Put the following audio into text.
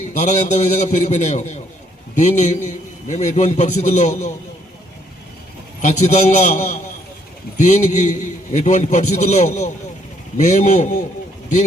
ధరలు ఎంత విధంగా పెరిగిపోయినాయో, దీన్ని మేము ఎటువంటి పరిస్థితుల్లో ఖచ్చితంగా దీనికి ఎటువంటి పరిస్థితుల్లో మేము దీని.